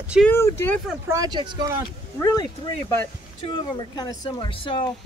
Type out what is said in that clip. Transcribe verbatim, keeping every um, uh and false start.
Two different projects going on, really three, but two of them are kind of similar. So.